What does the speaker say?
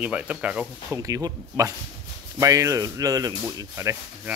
Như vậy tất cả các không khí hút bẩn bay lơ lửng bụi ở đây ra.